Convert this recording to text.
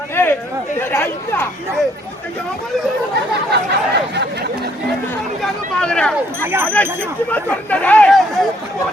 ஏய், என்னடா, இந்தா. பாக்குறேன். அதான் சிரிச்சுமா திறந்தடே.